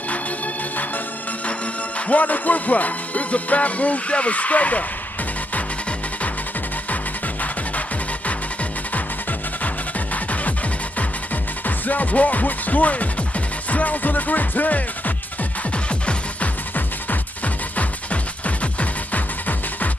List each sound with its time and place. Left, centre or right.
2.0 s music: left
10.1 s music: left
11.6 s speech: left
17.7 s music: left